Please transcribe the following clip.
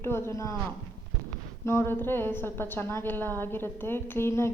ಅದನ್ನು ನೋಡಿದ್ರೆ ಸ್ವಲ್ಪ ಚೆನ್ನಾಗೆಲ್ಲ ಆಗಿರುತ್ತೆ, ಕ್ಲೀನಾಗಿ.